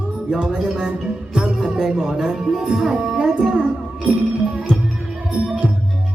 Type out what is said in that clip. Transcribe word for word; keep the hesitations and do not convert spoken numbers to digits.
ยอมแล้วใช่ไหมห้ามขัดใจหมอนะ ไม่ขัดแล้วจ้า